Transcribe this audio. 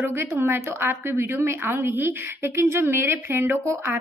करोगे तो मैं तो आपके वीडियो में आऊँगी ही, लेकिन जो मेरे फ्रेंडों को आप।